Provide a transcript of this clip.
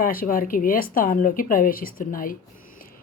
రాశి వారికి వ్యయస్థానంలోకి ప్రవేశిస్తున్నాయి.